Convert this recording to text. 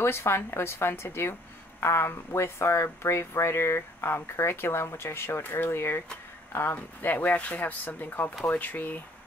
It was fun. It was fun to do. With our Brave Writer curriculum, which I showed earlier, that we actually have something called poetry.